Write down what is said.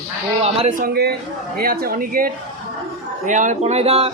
তো আমাদের সঙ্গে এ আছে অনিকেত, এ আমাদের প্রণয়দা।